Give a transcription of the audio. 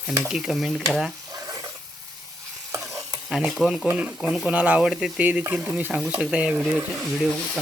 नक्की कमेंट करा. आणि कोण कोण कोण कोणाला आवडते ते देखील तुम्ही सांगू शकता या व्हिडिओ.